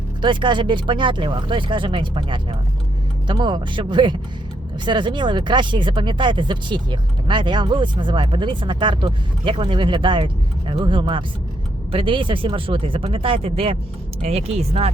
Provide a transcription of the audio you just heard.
Хтось каже більш понятливо, а хтось каже менш понятливо. Тому, щоб ви все розуміли, ви краще їх запам'ятайте, завчіть їх. Понимаєте, я вам вулиці називаю, подивіться на карту, як вони виглядають, Google Maps. Передивіться всі маршрути, запам'ятайте, де який знак.